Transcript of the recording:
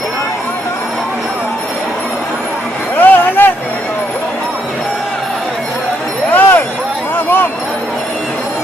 เออเลย เออมามอง